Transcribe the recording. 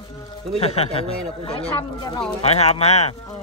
Nhưng bây giờ con chạy quen là con chạy nhanh. Hỏi thăm cho rồi. Hỏi thăm ha.